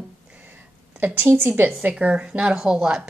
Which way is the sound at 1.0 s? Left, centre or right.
Right.